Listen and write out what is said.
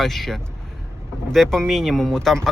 Де по мінімуму там.